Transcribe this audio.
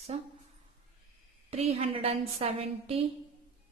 370.